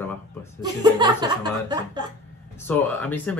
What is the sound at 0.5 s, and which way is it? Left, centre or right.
Speech, centre.